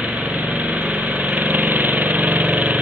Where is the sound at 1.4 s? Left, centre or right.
Right.